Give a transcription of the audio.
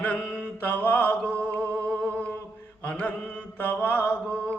ಅನಂತವಾಗೋ, ಅನಂತವಾಗೋ.